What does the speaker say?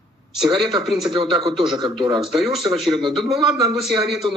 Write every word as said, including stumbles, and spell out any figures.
Сигарета, в принципе, вот так вот тоже как дурак. Сдаешься в очередной, да ну ладно, одну сигарету.